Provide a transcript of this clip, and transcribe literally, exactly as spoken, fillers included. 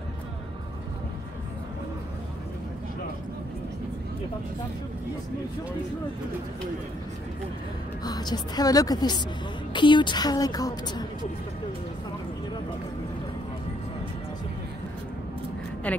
Oh, just have a look at this cute helicopter. And